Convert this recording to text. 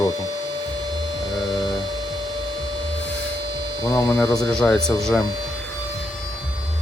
Дроту. Вона у мене розряджається вже.